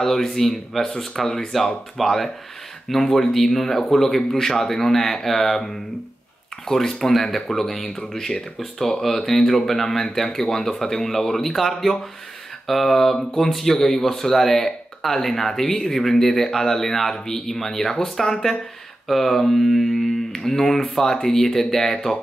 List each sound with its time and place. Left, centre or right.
0.0 s speech: centre
6.7 s speech: centre